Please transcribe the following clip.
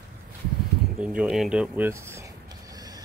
And then you'll end up with